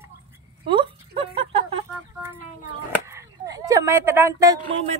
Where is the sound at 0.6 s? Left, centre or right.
Centre.